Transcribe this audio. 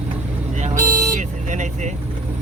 যে এখন ঈদের সিজন আইছে।